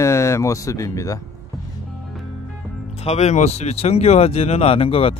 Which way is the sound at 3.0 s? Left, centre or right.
Left.